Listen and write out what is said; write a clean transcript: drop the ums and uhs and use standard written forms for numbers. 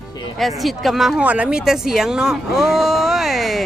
แอดชิดก็มาฮอดแล้วมีแต่เสียงเนาะโอ้ย